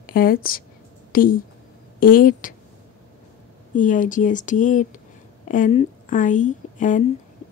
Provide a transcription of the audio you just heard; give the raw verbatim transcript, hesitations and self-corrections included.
H T eight, E I G H T eight, N I N.